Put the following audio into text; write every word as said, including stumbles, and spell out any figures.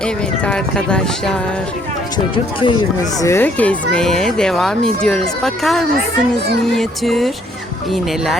Evet arkadaşlar, çocuk köyümüzü gezmeye devam ediyoruz. Bakar mısınız minyatür iğneler?